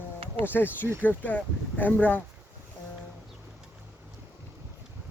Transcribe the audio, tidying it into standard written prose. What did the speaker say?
O Ses Çiğ Köfte Emrah.